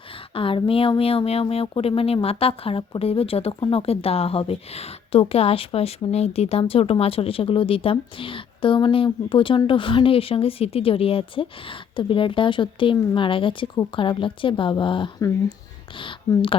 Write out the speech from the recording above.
আর মেয়াও মেয়াও মেয়াও মেয়াও করে মানে মাথা খারাপ করে দেবে যতক্ষণ না ওকে দেওয়া হবে। তো ওকে আশপাশ মানে দিতাম, ছোটো মাছ হলে সেগুলো দিতাম। তো মানে প্রচণ্ড মানে এর সঙ্গে স্মৃতি জড়িয়ে আছে। তো বিড়ালটা সত্যিই মারা গেছে, খুব খারাপ লাগছে। বাবা।